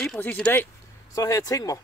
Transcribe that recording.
Lige præcis i dag, så har jeg tænkt mig.